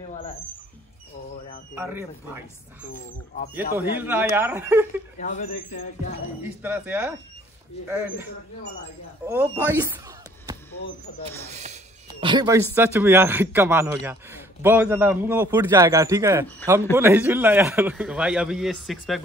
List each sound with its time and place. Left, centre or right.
1.8 s a man's voice: centre
3.7 s a man's voice: centre
5.2 s speech: left
6.4 s a man's voice: centre
9.2 s speech: centre
11.5 s a man's voice: right; by 19.2 s centre